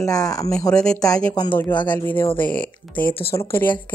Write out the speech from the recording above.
mejores detalles cuando yo haga el video de esto. Solo quería que